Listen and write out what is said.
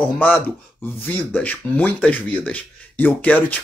Transformado vidas, muitas vidas. E eu quero te